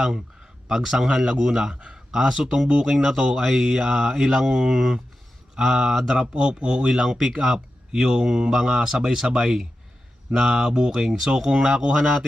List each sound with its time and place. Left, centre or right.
0.7 s speech: centre
1.2 s speech: centre
1.7 s speech: right
2.1 s speech: centre
6.1 s speech: right